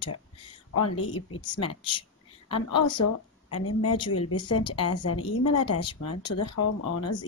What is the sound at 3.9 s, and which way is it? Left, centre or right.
Speech, centre.